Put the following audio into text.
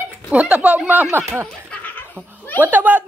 What about Mama? What about